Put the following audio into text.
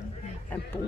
En